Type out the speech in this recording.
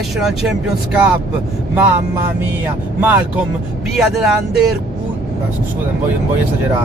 National Champions Cup, mamma mia, Malcolm, via dell'Under. Scusa, non voglio esagerare.